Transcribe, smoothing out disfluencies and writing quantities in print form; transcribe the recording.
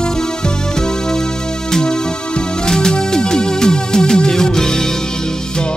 Eu ergo meus